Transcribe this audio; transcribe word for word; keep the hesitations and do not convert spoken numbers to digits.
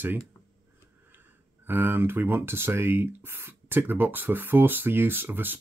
And we want to say, tick the box for force the use of a